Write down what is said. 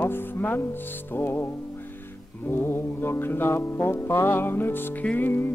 Hoffmann står. Moder klapper barnets kind.